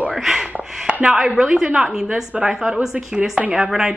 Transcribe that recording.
Now, I really did not need this, but I thought it was the cutest thing ever, and I